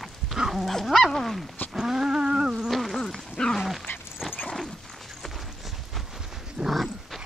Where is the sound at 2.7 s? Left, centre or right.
Centre.